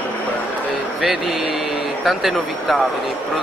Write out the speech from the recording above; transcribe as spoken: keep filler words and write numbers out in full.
Vedi tante novità, vedi.